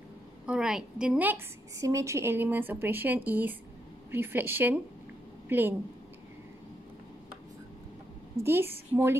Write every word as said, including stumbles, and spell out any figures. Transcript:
Alright, the next symmetry elements operation is reflection plane. This molecule.